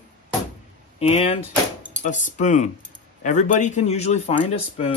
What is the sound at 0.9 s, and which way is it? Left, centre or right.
Speech, left.